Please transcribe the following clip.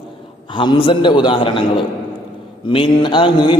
ഹംസന്റെ ഉദാഹരണങ്ങൾ മിൻ അഹ്ലി.